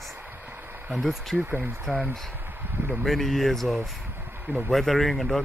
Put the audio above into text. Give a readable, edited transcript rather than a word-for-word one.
And those trees can stand, many years of, weathering and all.